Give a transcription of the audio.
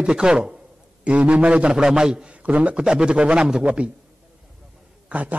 Te kolo. ʻE neʻe mai leva tana folau mai, ko te ʻapi ʻo te kovana mo toku ʻapi. Ka